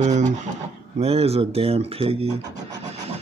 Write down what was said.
There's a damn piggy.